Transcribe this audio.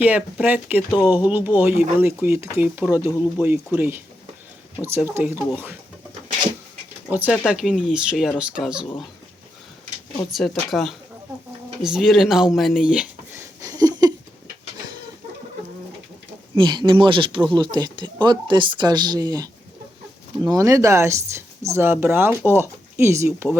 Є предки того голубої, великої такої породи голубої курей. Оце в тих двох. Оце так він їсть, що я розказувала. Оце така звірина у мене є. Ні, не можеш проглотити. От ти скажи. Ну, не дасть. Забрав. О, і з'їв.